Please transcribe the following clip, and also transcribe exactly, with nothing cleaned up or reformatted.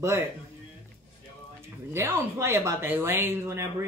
But they don't play about their lanes on that bridge.